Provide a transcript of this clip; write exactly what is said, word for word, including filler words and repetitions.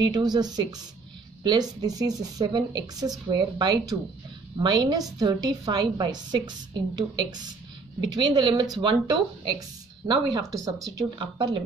Three twos are six plus this is seven x square by two minus thirty-five by six into x between the limits one to x. Now we have to substitute upper limit.